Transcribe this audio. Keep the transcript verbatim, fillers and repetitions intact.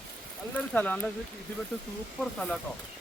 നല്ലൊരു സ്ഥലം, നല്ല ഇതിപ്പെട്ട് സൂപ്പർ സ്ഥലം കേട്ടോ.